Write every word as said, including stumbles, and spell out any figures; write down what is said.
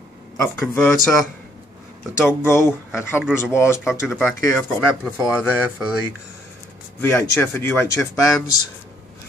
Up converter, the dongle, and hundreds of wires plugged in the back here. I've got an amplifier there for the V H F and U H F bands.